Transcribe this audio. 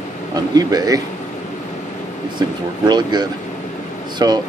On eBay. These things work really good. So